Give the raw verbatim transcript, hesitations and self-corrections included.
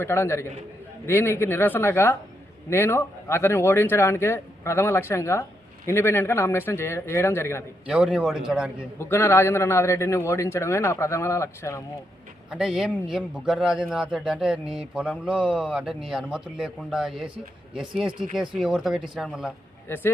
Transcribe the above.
పెట్టడం జరిగింది. దీనికి నిరసనగా నేను అతన్ని ఓడించడానికే ప్రథమ లక్ష్యంగా ఇండిపెండెంట్గా నామినేషన్ చేయడం జరిగినది. ఎవరిని ఓడించడానికి? బుగ్గన రాజేంద్రనాథ్ రెడ్డిని ఓడించడమే నా ప్రథమ లక్షణము. అంటే ఏం ఏం బుగ్గన రాజేంద్రనాథ్ రెడ్డి అంటే నీ పొలంలో అంటే నీ అనుమతులు లేకుండా వేసి SC ST case ఎవరితో పెట్టించినాడు మళ్ళా? ఎస్సీ.